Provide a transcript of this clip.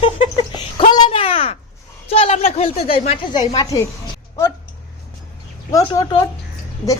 খোলে না। চল আমরা খেলতে যাই, মাঠে যাই, মাঠে। ওট ওট ওট ওট।